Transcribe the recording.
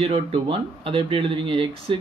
0 to 1. அதை எப்படி எழுதுவீங்க? X.